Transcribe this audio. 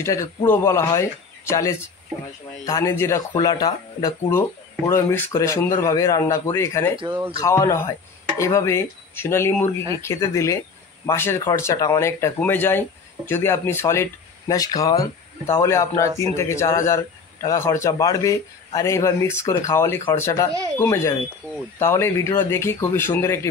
যেটাকে কুড়ো বলা হয়, চালের ধানের যেটা খোলাটা, এটা কুড়ো কুড়ো মিক্স করে সুন্দরভাবে রান্না করে এখানে খাওয়ানো হয়। এভাবে সোনালী মুরগিকে খেতে দিলে মাসের খরচাটা অনেকটা কমে যায়। যদি আপনি সলিড ম্যাশ খাওয়ান তাহলে আপনার 3 থেকে 4 হাজার টাকা খরচা বাড়বে, আর এইভাবে মিক্স করে খাওয়ালে খরচাটা কমে যাবে। তাহলে ভিডিওটা দেখি খুবই সুন্দর একটি।